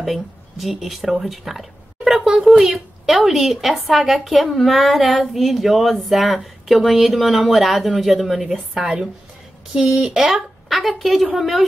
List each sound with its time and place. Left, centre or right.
0.0 s speech: centre
2.1 s a woman's voice: centre
9.8 s a woman's voice: centre